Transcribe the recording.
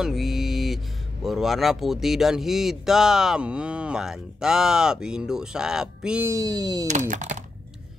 Wih, berwarna putih dan hitam. Mantap, induk sapi.